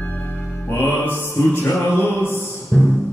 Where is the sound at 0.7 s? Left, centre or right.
Left.